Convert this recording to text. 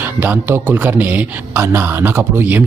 దాంతో కులకర్ణి, అన్నా నాకు అప్పుడు ఏం